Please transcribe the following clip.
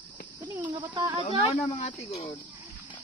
Kaning mga bata dyan. Una mga ate god.